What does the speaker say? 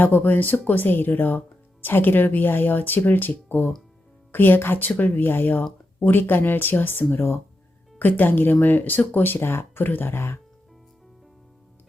야곱은 숙곳에 이르러 자기를 위하여 집을 짓고 그의 가축을 위하여 우릿간을 지었으므로 그 땅 이름을 숙곳이라 부르더라.